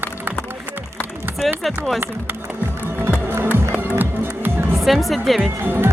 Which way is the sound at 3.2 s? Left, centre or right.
Right.